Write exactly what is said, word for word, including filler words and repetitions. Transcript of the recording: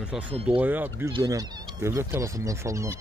Aslında doğaya bir dönem devlet tarafından salınan.